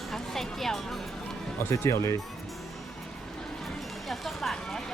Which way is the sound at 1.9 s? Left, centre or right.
Left.